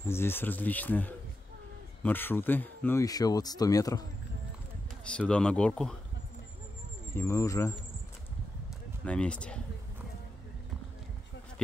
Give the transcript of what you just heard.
Здесь различные маршруты. Ну, еще вот 100 метров сюда на горку. И мы уже на месте.